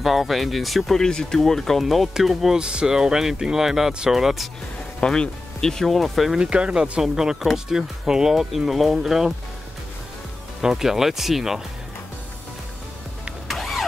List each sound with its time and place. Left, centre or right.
0.0 s speech: centre
1.0 s speech: centre
1.8 s speech: centre
5.0 s speech: centre
6.3 s speech: centre
10.6 s speech: centre
13.5 s vehicle: centre